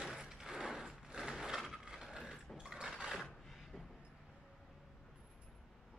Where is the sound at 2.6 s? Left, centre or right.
Centre.